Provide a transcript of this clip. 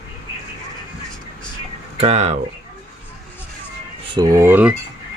9 0